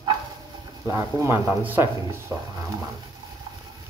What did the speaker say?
Lah aku mantan chef iso aman.